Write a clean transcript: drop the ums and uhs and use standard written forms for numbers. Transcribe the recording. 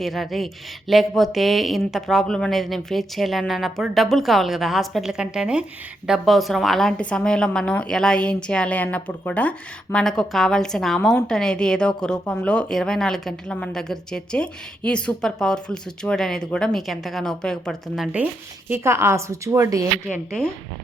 తీరాలి, లేకపోతే ఇంత ప్రాబ్లం అనేది నేను ఫేస్ చేయాలని అన్నప్పుడు డబ్బులు కావాలి కదా, హాస్పిటల్ కంటేనే డబ్బు అవసరం. అలాంటి సమయంలో మనం ఎలా ఏం చేయాలి అన్నప్పుడు కూడా మనకు కావాల్సిన అమౌంట్ అనేది ఏదో ఒక రూపంలో 24 గంటల మన దగ్గర చేర్చి ఈ super powerful switch word అనేది కూడా మీకు ఎంతగానో ఉపయోగపడుతుందండి. ఇక ఆ స్విచ్ వర్డ్ ఏంటి అంటే,